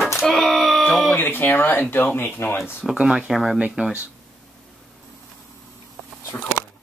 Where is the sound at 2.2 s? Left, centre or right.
Left.